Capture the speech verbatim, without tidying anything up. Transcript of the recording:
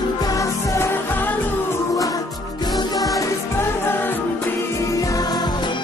Sehaluan ke garis perhentian.